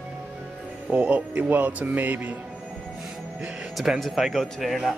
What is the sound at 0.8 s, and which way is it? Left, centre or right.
Speech, right.